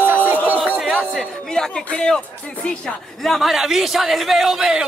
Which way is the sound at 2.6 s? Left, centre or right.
Left.